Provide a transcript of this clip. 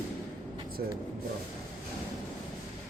Це брак.